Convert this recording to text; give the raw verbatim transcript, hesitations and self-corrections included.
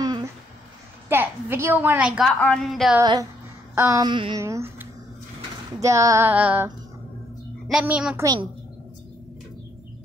That video when I got on the, um, the Lightning McQueen.